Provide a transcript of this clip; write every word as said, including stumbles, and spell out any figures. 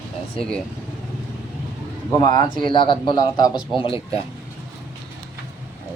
Ayan, sige. Gumaan, sige, lakad mo lang tapos bumalik ka.